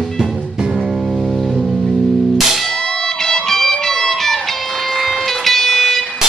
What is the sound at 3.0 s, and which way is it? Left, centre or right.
Music, centre.